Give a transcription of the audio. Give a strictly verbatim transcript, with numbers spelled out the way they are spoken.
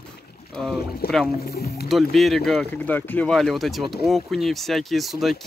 Э, прям вдоль берега, когда клевали вот эти вот окуни, всякие судаки.